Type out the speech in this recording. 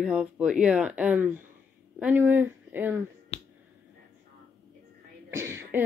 Have, but yeah, anyway.